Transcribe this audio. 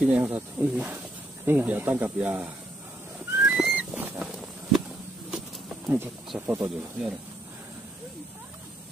Yang satu. Iya. Iya. Ya, tangkap ya. Saya foto dulu. Ya.